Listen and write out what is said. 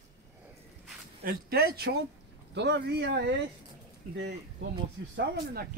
El techo todavía es de como se usaban en aquel.